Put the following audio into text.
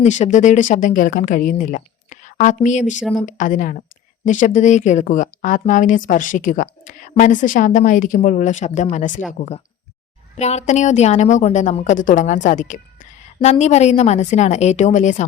നിശബ്ദതയുടെ ശബ്ദം കേൾക്കാൻ കഴിയുന്നില്ല. ആത്മീയ വിശ്രമം അതിനാണ്. നിശബ്ദതയെ കേൾക്കുക, ആത്മാവിനെ സ്പർശിക്കുക, മനസ്സ് ശാന്തമായിരിക്കുമ്പോൾ ഉള്ള ശബ്ദം മനസ്സിലാക്കുക. പ്രാർത്ഥനയോ ധ്യാനമോ കൊണ്ട് നമുക്കത് തുടങ്ങാൻ സാധിക്കും. നന്ദി പറയുന്ന മനസ്സിനാണ് ഏറ്റവും വലിയ.